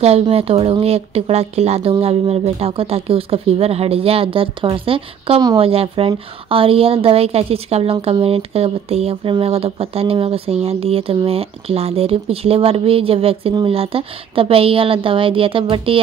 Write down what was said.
अभी मैं तोड़ूंगी, एक टुकड़ा खिला दूंगी अभी मेरे बेटा को, ताकि उसका फीवर हट जाए और दर्द थोड़ा सा कम हो जाए फ्रेंड। और ये दवाई क्या चीज़ का आप लोग कमेंट करके बताइए फ्रेंड, मेरे को तो पता नहीं, मेरे को सैया दिए तो मैं खिला दे रही हूँ। पिछले बार भी जब वैक्सीन मिला था तब यही वाला दवाई दिया था, बट ये।